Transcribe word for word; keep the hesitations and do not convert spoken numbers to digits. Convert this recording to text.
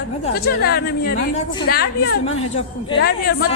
تو چرا در نمیاری؟ من نگفتم در بیار. من حجاب کن. در بیار. ما.